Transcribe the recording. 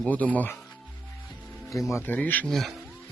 Будемо приймати рішення.